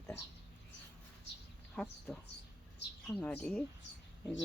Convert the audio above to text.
학도 항아리.